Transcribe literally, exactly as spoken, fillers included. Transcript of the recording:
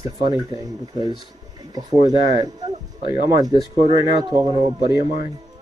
The funny thing, because before that, like, I'm on Discord right now talking to a buddy of mine.